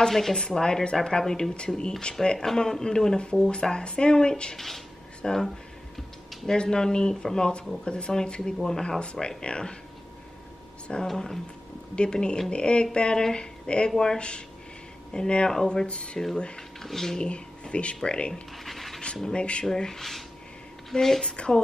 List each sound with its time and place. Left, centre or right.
0.1 s speech: centre
4.6 s speech: centre; by 9.8 s left
11.1 s speech: centre
15.5 s speech: centre
15.9 s speech: left
16.5 s speech: centre
17.2 s speech: left
18.3 s speech: centre
19.2 s speech: left
19.6 s speech: centre